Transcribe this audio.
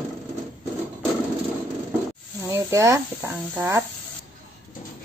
Ini udah kita angkat.